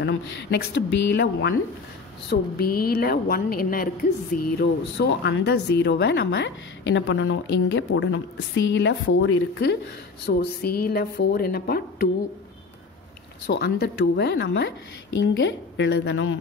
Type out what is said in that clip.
Next பியில் 1. So பியில் 1 என்ன இருக்குது? 0. ஸோ அந்த 0வை நம்ம என்ன பண்ணணும்? இங்கே போடணும். சியில் 4 இருக்குது. ஸோ சியில் 4 என்னப்பா? 2. ஸோ அந்த 2வை நம்ம இங்கே எழுதணும்.